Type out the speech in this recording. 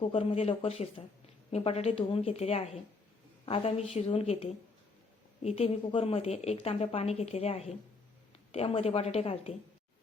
कुकरमध्ये लवकर शिजतात. मी बटाटे धुवून घेतलेले आहे. आता मी शिजवून घेते. इथे मी कुकरमध्ये एक तांब्या पाणी घेतलेले आहे. त्यामध्ये बटाटे घालते.